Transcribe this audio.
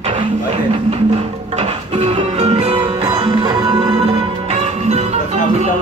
Like this. That's how we done.